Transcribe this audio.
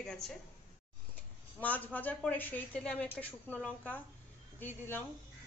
গেছে। মাছ ভাজার পরে সেই তেলে আমি একটা শুকনো লঙ্কা দিয়ে দিলাম।